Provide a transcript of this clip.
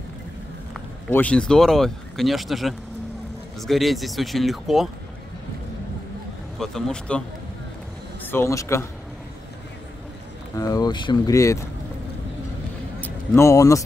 Очень здорово, конечно же, сгореть здесь очень легко, потому что солнышко, в общем, греет. Но